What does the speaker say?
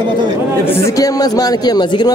Sizniki ham emas, meniki ham emas.